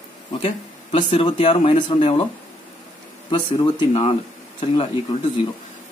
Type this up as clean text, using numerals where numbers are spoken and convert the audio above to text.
Okay, plus 26 minus 2 எவ்வளோ? Plus 24. சரிங்களா? Equal to 0.